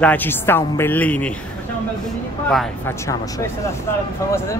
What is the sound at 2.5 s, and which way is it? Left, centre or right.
Speech, centre.